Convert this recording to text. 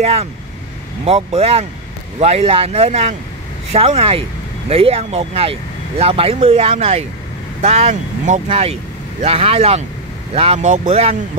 Gram một bữa ăn. Vậy là nên ăn 6 ngày, nghỉ ăn một ngày là 70 gram này. Ta ăn một ngày là hai lần, là một bữa ăn.